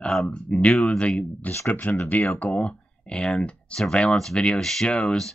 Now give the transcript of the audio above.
knew the description of the vehicle, and surveillance video shows.